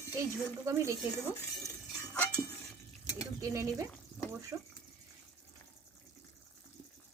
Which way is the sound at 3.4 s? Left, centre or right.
Right.